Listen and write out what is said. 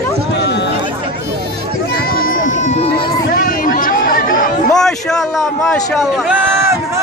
माशाअल्लाह माशाअल्लाह।